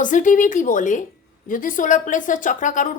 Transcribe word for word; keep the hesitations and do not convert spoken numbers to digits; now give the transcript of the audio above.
Positivity বলে, যদি solar plexus chakra কারুর।